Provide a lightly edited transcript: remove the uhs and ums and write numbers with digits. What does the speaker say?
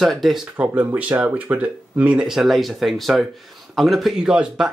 Disc problem, which would mean that it's a laser thing. So I'm going to put you guys back.